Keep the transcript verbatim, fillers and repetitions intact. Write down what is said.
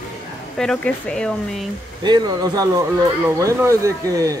Pero qué feo, men. Sí, lo, o sea, lo, lo, lo bueno es de que...